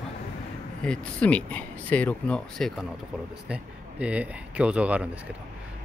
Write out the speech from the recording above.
堤清六の生家のところですね。で、胸像があるんですけど。